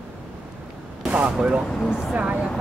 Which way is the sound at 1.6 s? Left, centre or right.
Centre.